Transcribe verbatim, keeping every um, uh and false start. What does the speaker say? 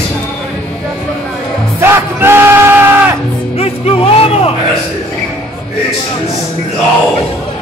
Sekhmet! It's Guama! It's slow.